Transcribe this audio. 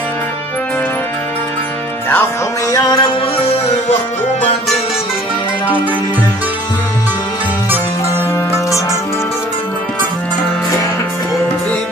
دا خو مې یاره په وختو باندې راغلي نه دي.